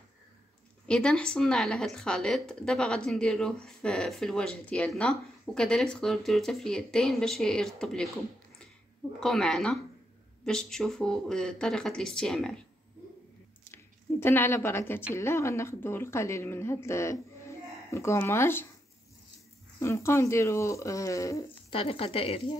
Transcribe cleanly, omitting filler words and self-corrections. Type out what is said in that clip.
إذا حصلنا على هذا الخليط. دابا غادي نديروه في الوجه ديالنا، وكذلك تقدروا ديروه حتى في اليدين باش يرطب لكم. بقوا معنا باش تشوفوا طريقه الاستعمال. إذا على بركة الله غناخذوا القليل من هذا ال gommage ونبقاو نديروا طريقه دائريه.